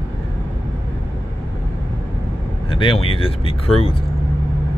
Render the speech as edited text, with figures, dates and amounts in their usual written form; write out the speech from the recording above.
And then when you just be cruising.